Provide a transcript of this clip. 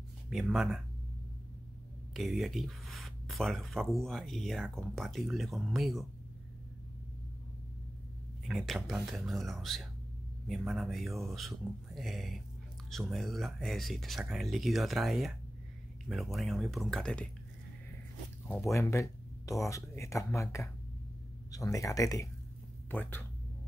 Mi hermana, que vive aquí, fue a Cuba y era compatible conmigo en el trasplante de médula ósea. Mi hermana me dio su médula, es decir, te sacan el líquido atrás de ella y me lo ponen a mí por un catete. Como pueden ver, todas estas marcas son de catete puesto.